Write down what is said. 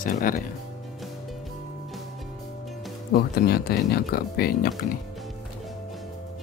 XLR ya. Oh, ternyata ini agak penyok ini.